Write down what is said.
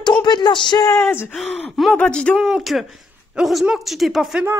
Tombé de la chaise. Moi, bah dis donc. Heureusement que tu t'es pas fait mal.